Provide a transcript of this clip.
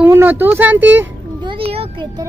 Uno, ¿tú, Santi? Yo digo que 3.